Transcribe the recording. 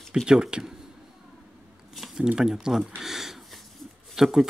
Пятерки. Непонятно, ладно. Такой.